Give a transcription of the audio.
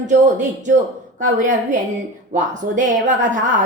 ചോദിച്ചു കൗരവ്യൻ വാസുദേവ കഥാ.